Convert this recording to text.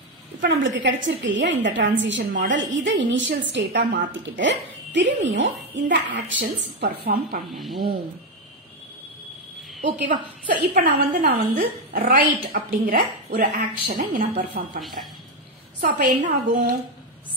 இப்போ நம்மளுக்கு கிடைச்சிருக்கு இல்லையா இந்த டிரான்சிஷன் மாடல், இதை இனிஷியல் ஸ்டேட்டா மாத்திக்கிட்டு திரும்பியும் இந்த ஆக்ஷன்ஸ் பர்ஃபார்ம் பண்ணணும். ஓகேவா? ஸோ இப்போ நான் வந்து ரைட் அப்படிங்கிற ஒரு ஆக்ஷனை இங்க நான் பர்ஃபார்ம் பண்றேன். ஸோ அப்ப என்ன ஆகும்?